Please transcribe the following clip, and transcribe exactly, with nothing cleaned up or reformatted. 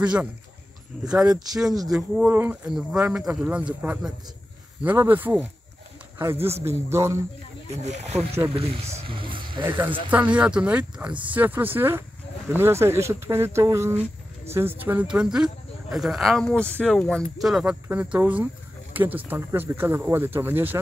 Vision, because it changed the whole environment of the Lands Department. Never before has this been done in the country of Belize. Mm-hmm. And I can stand here tonight and safely say, the mayor said issued twenty thousand since twenty twenty. I can almost say one third of that twenty thousand came to Stanley Crest because of our determination.